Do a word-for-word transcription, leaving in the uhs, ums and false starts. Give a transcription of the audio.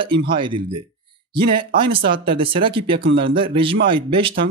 imha edildi. Yine aynı saatlerde Serakip yakınlarında rejime ait beş tank